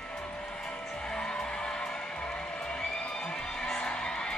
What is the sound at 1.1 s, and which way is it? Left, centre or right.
Skidding, centre.